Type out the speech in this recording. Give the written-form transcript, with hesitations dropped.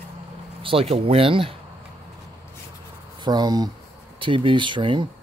It's like a win from TBstream.